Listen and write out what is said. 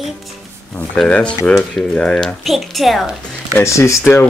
Okay, that's real cute, yeah. Pigtail. And she's still